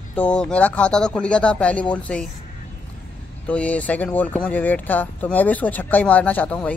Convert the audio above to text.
तो मेरा खाता तो खुल गया था पहली बॉल से ही, तो ये सेकंड बॉल का मुझे वेट था, तो मैं भी इसको छक्का ही मारना चाहता हूँ भाई।